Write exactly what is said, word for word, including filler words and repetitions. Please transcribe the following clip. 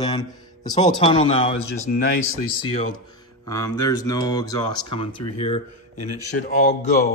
In. This whole tunnel now is just nicely sealed. Um, there's no exhaust coming through here, and it should all go.